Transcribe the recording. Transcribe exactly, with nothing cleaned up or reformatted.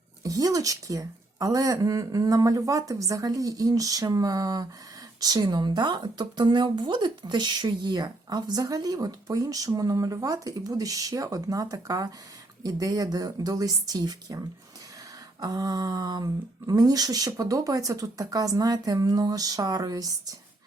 Гілочки, але намалювати взагалі іншим чином. Да? Тобто не обводити те, що є, а взагалі от по-іншому намалювати, і буде ще одна така ідея до, до листівки. А, мені що ще подобається, тут така, знаєте, многошаровість.